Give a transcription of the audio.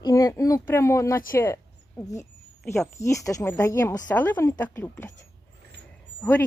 І не, ну, прямо наче, як їсти ж ми даємо все, але вони так люблять. Горіхи.